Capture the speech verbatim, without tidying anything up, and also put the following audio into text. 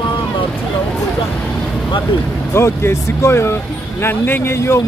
Martyr yango eza mabe. Ok, sikoyo na ndenge yo.